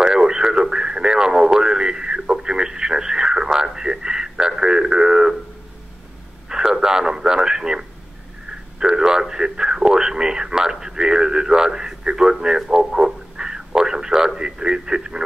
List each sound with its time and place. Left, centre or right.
0.0 s radio: centre
6.5 s radio: centre
8.7 s a sound: centre